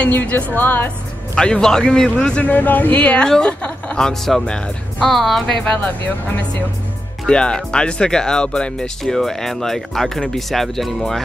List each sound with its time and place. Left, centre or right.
0.1 s speech: left
1.3 s speech: centre
2.4 s speech: left
3.3 s speech: centre
5.8 s speech: left
7.2 s speech: centre
9.0 s speech: centre